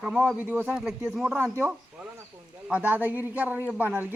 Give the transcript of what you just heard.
कमावा बी दिवस असला की तेच मोटर आणते हो. दादागिरी करायला बनायला.